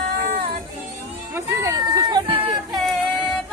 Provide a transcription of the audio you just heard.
मुश्किल है, उसको छोड़ दीजिए।